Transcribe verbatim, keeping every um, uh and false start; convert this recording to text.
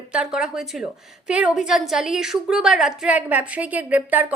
গ্রেপ্তার করা হয়েছিল। ফের অভিযান চালিয়ে শুক্রবার রাত্রে এক ব্যবসায়ীকে গ্রেপ্তার।